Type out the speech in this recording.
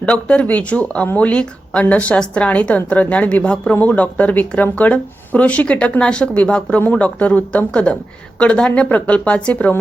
Doctor Viju Amolik, अन्नशास्त्र आणि तंत्रज्ञान विभाग प्रमुख डॉक्टर विक्रम कड, कृषी कीटकनाशक विभाग प्रमुख डॉक्टर उत्तम कदम, कडधान्य प्रकल्पाचे प्रमुख.